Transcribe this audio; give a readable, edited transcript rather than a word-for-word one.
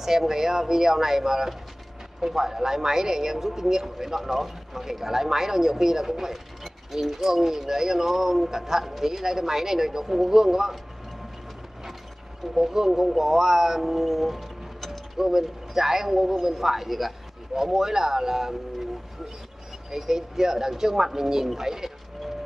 Xem cái video này mà không phải là lái máy để anh em rút kinh nghiệm ở cái đoạn đó, mà kể cả lái máy đâu nhiều khi là cũng phải nhìn gương nhìn đấy cho nó cẩn thận tí. Đây cái máy này nó không có gương các bạn, không có gương, không có gương bên trái, không có gương bên phải gì cả, chỉ có mỗi là cái ở đằng trước mặt mình nhìn thấy này.